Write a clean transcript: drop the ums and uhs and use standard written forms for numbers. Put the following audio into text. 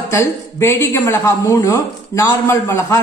வத்தல், பேடிகை மிளகா 3, நார்மல் மிளகா.